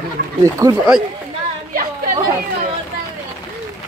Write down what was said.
Disculpa, ay.